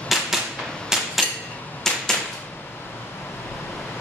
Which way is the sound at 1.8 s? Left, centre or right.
Centre.